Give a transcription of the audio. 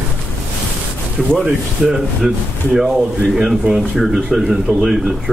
To what extent did theology influence your decision to leave the church?